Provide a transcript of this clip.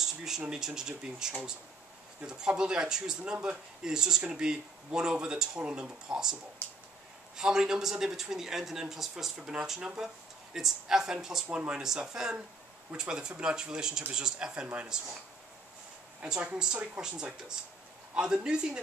Distribution on each integer being chosen. You know, the probability I choose the number is just going to be 1 over the total number possible. How many numbers are there between the nth and n plus first Fibonacci number? It's fn plus 1 minus fn, which by the Fibonacci relationship is just fn minus 1. And so I can study questions like this. The new thing that